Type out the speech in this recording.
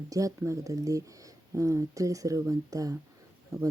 ಅಧ್ಯಾತ್ಮದಲ್ಲಿ ತಿಳಿಸಿರುವಂಥ.